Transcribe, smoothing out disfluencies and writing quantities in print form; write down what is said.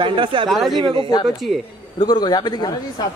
बांद्रा से सारा जी मेरे को फोटो चाहिए। रुको रुको, यहाँ पे देखिए।